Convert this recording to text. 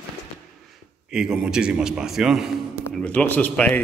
Y con muchísimo espacio. And with lots of space.